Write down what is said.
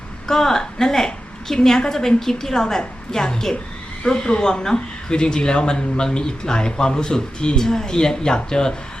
ก็นั่นแหละ คลิปเนี้ยก็จะเป็นคลิปที่เราแบบอยากเก็บรวบรวมเนาะ คือจริงๆแล้วมันมีอีกหลายความรู้สึกที่ ใช่ ที่อยากจะ